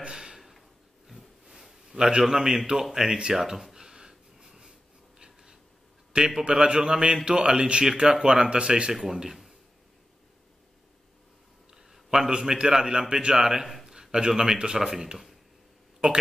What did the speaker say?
L'aggiornamento è iniziato. Tempo per l'aggiornamento all'incirca 46 secondi. Quando smetterà di lampeggiare, l'aggiornamento sarà finito.